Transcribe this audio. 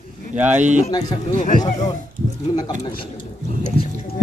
Hiai.